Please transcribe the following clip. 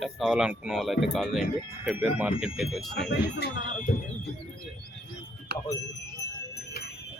కావాలనుకున్న వాళ్ళు అయితే కాల్ చేయండి. పెబ్బేరు మార్కెట్కి అయితే వచ్చినాయి.